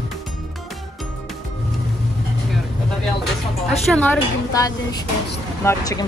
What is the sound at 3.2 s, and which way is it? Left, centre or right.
Speech, centre.